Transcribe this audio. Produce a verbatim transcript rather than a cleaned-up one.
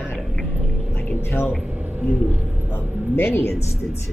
I can tell you of many instances.